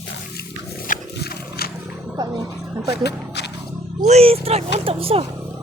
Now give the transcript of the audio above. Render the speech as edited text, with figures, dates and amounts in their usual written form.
Nampak ni? Nampak tu? Wih, strike mantap besar.